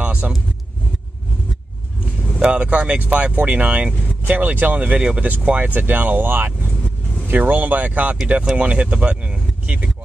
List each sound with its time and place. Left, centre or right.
0.0 s vehicle: right
2.4 s speech: right